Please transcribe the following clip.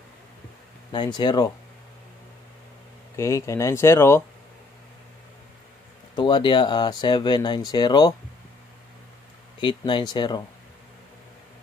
90. Okay, kay 90 tuwa dia 790 890.